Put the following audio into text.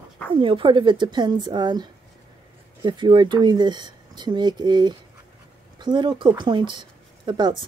And, you know, part of it depends on if you are doing this to make a political point about